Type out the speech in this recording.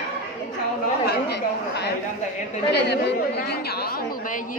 Sau đó là thầy đang dạy Đây là giếng nhỏ, 13 giếng.